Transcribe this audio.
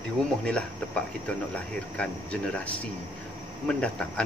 Di rumoh ni lah tepak kito nok lahirkan generasi mendatang.